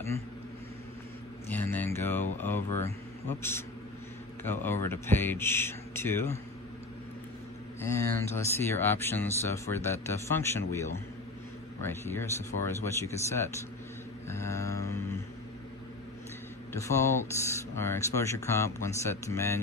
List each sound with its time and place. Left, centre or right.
1.5 s speech: centre
4.5 s speech: centre
7.8 s speech: centre
14.2 s mantra: centre
17.4 s speech: centre